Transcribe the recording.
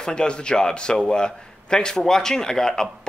Definitely does the job. So thanks for watching. I got a